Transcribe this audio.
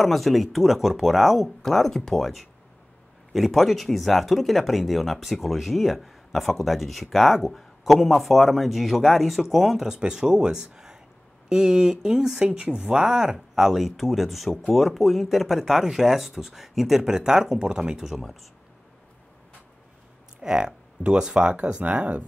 Formas de leitura corporal? Claro que pode. Ele pode utilizar tudo o que ele aprendeu na psicologia, na faculdade de Chicago, como uma forma de jogar isso contra as pessoas e incentivar a leitura do seu corpo e interpretar gestos, interpretar comportamentos humanos. É, duas facas, né?